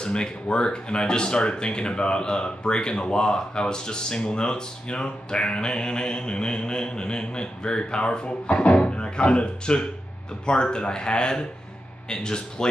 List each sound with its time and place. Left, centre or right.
0.0 s speech: left